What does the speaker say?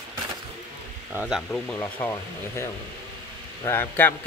Đó, giảm rung bằng lò xo này, mọi người thấy không? Và cam.